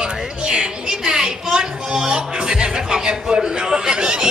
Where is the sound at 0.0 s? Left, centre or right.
Right.